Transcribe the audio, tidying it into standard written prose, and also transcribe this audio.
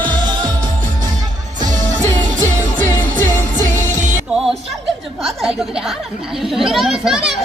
찐찐찐찐찐. 이거 상금 좀 받아야 되겠다. 그래, 알았다. 그러면 노래.